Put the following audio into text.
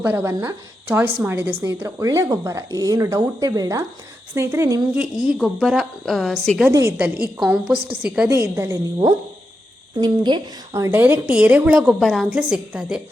ಗೊಬ್ಬರವನ್ನು ಚಾಯ್ಸ್ ಮಾಡಿದೆ ಸ್ನೇಹಿತರೆ. ಒಳ್ಳೆ ಗೊಬ್ಬರ, ಏನು ಡೌಟೇ ಬೇಡ ಸ್ನೇಹಿತರೆ. ನಿಮಗೆ ಈ ಗೊಬ್ಬರ ಸಿಗದೇ ಇದ್ದಲ್ಲಿ, ಈ ಕಾಂಪೋಸ್ಟ್ ಸಿಗದೇ ಇದ್ದಲ್ಲಿ ನೀವು ನಿಮಗೆ ಡೈರೆಕ್ಟ್ ಎರೆಹುಳ ಗೊಬ್ಬರ ಅಂತಲೇ ಸಿಗ್ತದೆ.